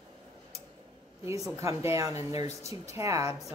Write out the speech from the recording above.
These will come down, and there's two tabs.